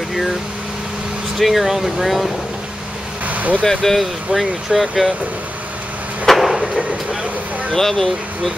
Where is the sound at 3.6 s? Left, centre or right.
Centre.